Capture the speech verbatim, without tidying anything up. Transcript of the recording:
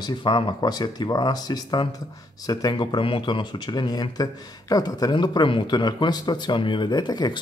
Si fa, ma qua si attiva Assistant, se tengo premuto non succede niente. In realtà tenendo premuto in alcune situazioni mi vedete che.